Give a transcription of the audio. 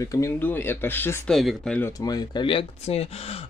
Рекомендую. Это шестой вертолет в моей коллекции.